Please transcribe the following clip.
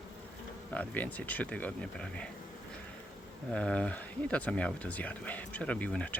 Nawet więcej, 3 tygodnie prawie. I to, co miały, to zjadły. Przerobiły na